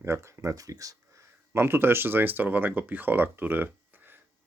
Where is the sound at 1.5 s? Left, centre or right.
Right.